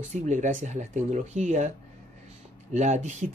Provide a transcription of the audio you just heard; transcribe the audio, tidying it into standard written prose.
Posible gracias a las tecnologías, la digitalización.